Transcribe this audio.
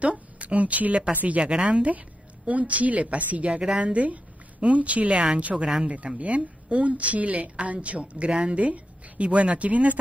Un chile pasilla grande. Un chile pasilla grande. Un chile ancho grande también. Un chile ancho grande. Y bueno, aquí viene esta